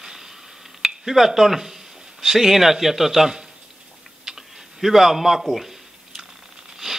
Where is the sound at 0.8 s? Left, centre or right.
Centre.